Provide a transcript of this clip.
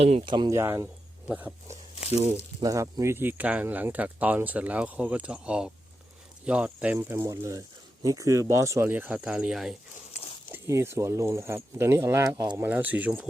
ต้นกำยานนะครับ ดูนะครับวิธีการหลังจากตอนเสร็จแล้วเขาก็จะออก ยอดเต็มไปหมดเลย นี่คือบอสวเลียคาตาเลีย ที่สวนลุงนะครับ ตอนนี้เอารากออกมาแล้วสีชมพู